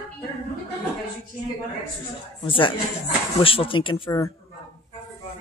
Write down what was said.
Was that wishful thinking for?